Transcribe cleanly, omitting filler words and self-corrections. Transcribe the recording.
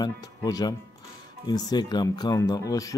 Hocam Instagram kanalından ulaşıyor.